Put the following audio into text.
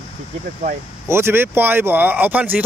สิเก็บไปปล่อย โอ้ สิไปปล่อยบ่ เอาพันธุ์สี